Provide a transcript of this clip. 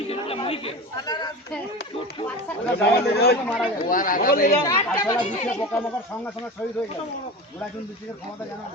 মারা যাবে। পোকামাকড় সঙ্গে সঙ্গে শহীদ হয়ে যাবে। গোড়াচুন বৃশ্চিকের ক্ষমতা জানা।